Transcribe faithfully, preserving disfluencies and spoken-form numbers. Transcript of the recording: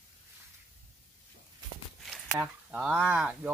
Đó, vô.